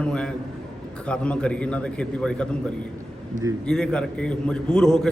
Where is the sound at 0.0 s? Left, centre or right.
Centre.